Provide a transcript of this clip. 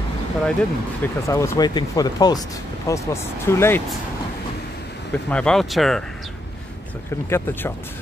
But I didn't, because I was waiting for the post. The post was too late with my voucher, so I couldn't get the shot.